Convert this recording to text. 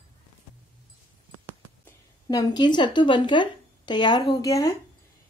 नमकीन सत्तू बनकर तैयार हो गया है।